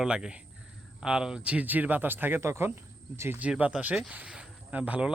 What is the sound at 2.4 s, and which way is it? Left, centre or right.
Speech, right.